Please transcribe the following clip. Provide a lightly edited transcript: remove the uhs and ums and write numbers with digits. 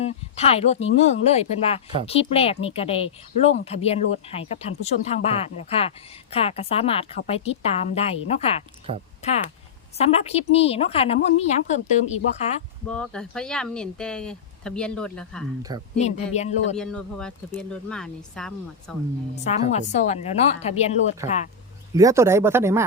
ถ่ายรถนี่เงื่องเลยเพิ่นว่า ครับ คลิปแรกนี่ก็ได้ลงทะเบียนรถให้กับท่านผู้ชมทางบ้านแล้วค่ะ ค่ะก็สามารถเข้าไปติดตามได้เนาะค่ะ ครับ ค่ะสำหรับคลิปนี้เนาะค่ะน้ำมนต์มีหยังเพิ่มเติมอีกบ่คะ บ่ก็พยายามเน้นแต่ทะเบียนรถแหละค่ะ อืมครับ เน้นทะเบียนรถ ทะเบียนรถเพราะว่าทะเบียนรถมานี่สามงวดซ้อนแล้ว สามงวดซ้อนแล้วเนาะทะเบียนรถค่ะ เหลือตัวใดบ่ทันได้มา